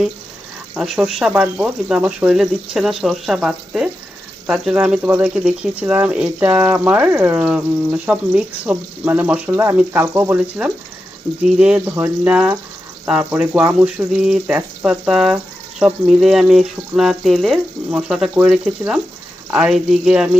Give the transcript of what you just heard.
সর্ষা বাটবো, কিন্তু আমার শরীরে দিচ্ছে না সর্ষা বাটতে, তার জন্য আমি তোমাদেরকে দেখিয়েছিলাম। এটা আমার সব মিক্স সব মানে মশলা, আমি কালকেও বলেছিলাম, জিরে, ধনিয়া, তারপরে গোয়ামুসুরি, তেজপাতা সব মিলে আমি শুকনা তেলে মশলাটা করে রেখেছিলাম। আর এদিকে আমি